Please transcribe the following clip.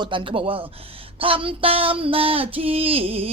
ตันก็บอกว่าทำตามหน้าที่